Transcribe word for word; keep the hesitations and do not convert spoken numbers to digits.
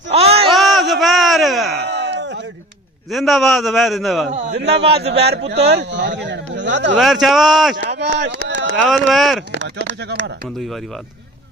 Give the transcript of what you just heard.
ओ जुबैर जिंदाबाद, जुबैर जिंदाबाद, जिंदाबाद जुबैर पुत्र। जुबैर शाबाश, शाबाश। शाबाश जुबैर। चौथा छक्का मारा। दूई बारी बात।